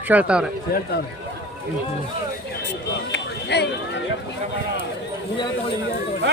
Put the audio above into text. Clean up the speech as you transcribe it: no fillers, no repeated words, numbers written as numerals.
ಹೇಳ್ತಾವ್ರೆ. ಹೇಳ್ತಾವ್ರೆ.